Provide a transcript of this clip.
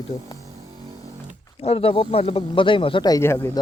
તો અડધા પંપમાં લગભગ બધાયમાં સટાઈ જાય આગળ.